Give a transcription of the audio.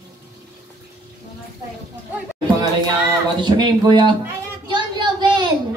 Pangalan niya, what is your name, kuya? John Rovel.